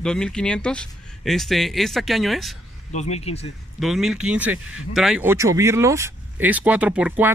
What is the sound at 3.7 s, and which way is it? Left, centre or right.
Speech, centre.